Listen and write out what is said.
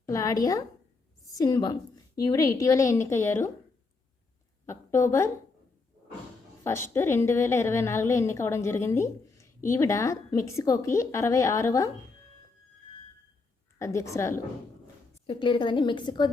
Claudia Sheinbaum. ఈవిడ ఇటీవలే ఎన్నికయ్యారు. అక్టోబర్ 1, 2024లో ఎన్నికవడం జరిగింది. ఈవిడ మెక్సికోకి 66వ అధ్యక్షురాలు. క్లియర్ కదండి. మెక్సికో.